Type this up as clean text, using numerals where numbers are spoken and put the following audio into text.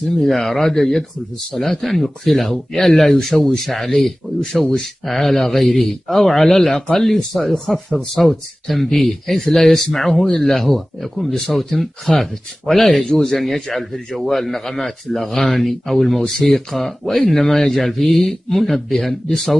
إذا أراد أن يدخل في الصلاة أن يقفله لئلا يشوش عليه ويشوش على غيره، أو على الأقل يخفض صوت تنبيه حيث لا يسمعه إلا هو، يكون بصوت خافت. ولا يجوز أن يجعل في الجوال نغمات الأغاني أو الموسيقى، وإنما يجعل فيه منبها بصوت.